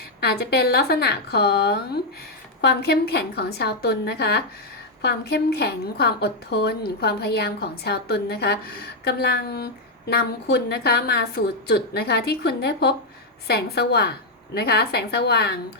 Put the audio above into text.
อาจจะเป็นลักษณะของ ความเข้มแข็งของชาวตุลนะคะ ความเข้มแข็ง ความอดทน ความพยายามของชาวตุลนะคะกำลังนำคุณนะคะมาสู่จุดนะคะที่คุณได้พบแสงสว่างนะคะ แสงสว่าง